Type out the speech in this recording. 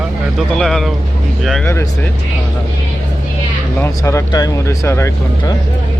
দোতলায় আরও জায়গা রয়েছে, আর লঞ্চ ছাড়ার টাইমও রয়েছে আর 1 ঘন্টা।